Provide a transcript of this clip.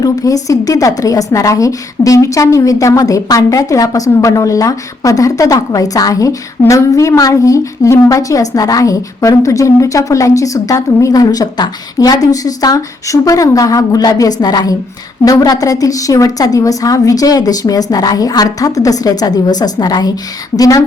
रूप हे सिद्धिदात्री असणार आहे. देवीच्या नैवेद्यामध्ये पांढऱ्या तिळापासून बनवलेला पदार्थ दाखवायचा आहे. नववी माळ ही लिंबाची असणार आहे, परंतु झेंडूच्या फुलांची सुद्धा तुम्ही घालू शकता. या दिवशीचा शुभ रंग हा गुलाबी असणार आहे. नवरात्रातील शेवटचा दिवस हा विजयादशमी असणार आहे, अर्थात दसऱ्याचा दिवस असणार आहे. दिनांक.